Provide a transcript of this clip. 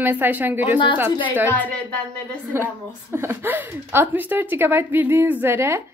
Mesela şu an görüyorsunuz 16 ile 64. idare edenlere selam olsun. 64 GB bildiğiniz üzere.